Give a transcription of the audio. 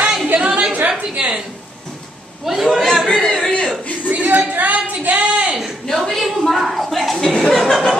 Get on I Dreamt again. What do you want? Yeah, redo. Redo I Dreamt again. Nobody will mind.